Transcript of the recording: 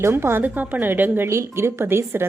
பாதுகாப்பான இடங்களில் இருப்பதே சிறந்தது.